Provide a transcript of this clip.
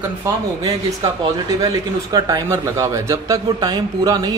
Confirm हो गए हैं कि इसका पॉजिटिव है, लेकिन उसका टाइमर लगा हुआ है। जब तक वो टाइम पूरा नहीं